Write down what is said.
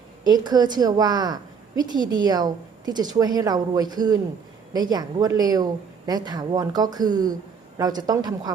เอเคอร์เชื่อว่าวิธีเดียวที่จะช่วยให้เรารวยขึ้นได้อย่างรวดเร็วและถาวรก็คือ เราจะต้องทำความ